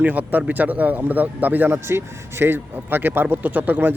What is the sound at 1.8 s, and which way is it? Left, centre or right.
A man's voice, right.